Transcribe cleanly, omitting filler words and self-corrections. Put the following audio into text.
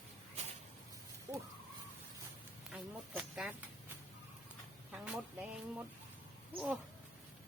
อู้ ไอ้มดก็กัด ทั้งมดแดงมด โอ้